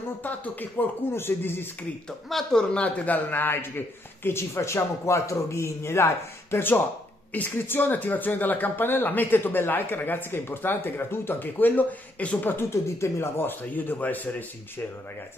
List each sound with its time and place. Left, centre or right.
0.2 s a man's voice: left
2.0 s speech: centre
2.7 s a man's voice: centre